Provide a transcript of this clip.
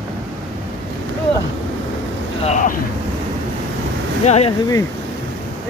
Ya, ya subí.